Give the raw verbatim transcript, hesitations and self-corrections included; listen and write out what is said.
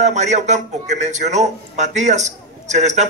María Ocampo, que mencionó Matías, se le están